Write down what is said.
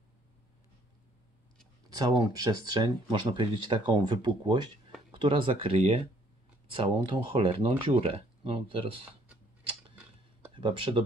Całą przestrzeń, można powiedzieć taką wypukłość, która zakryje całą tą cholerną dziurę. No teraz chyba.